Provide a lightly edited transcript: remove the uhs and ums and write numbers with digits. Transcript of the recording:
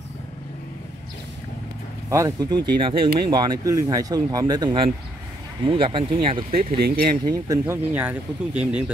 Đó thì cô chú anh chị nào thấy ưng mấy con bò này cứ liên hệ số điện thoại để tầng hình. Muốn gặp anh chủ nhà trực tiếp thì điện cho em, sẽ nhắn tin số chủ nhà cho cô chú anh chị em điện.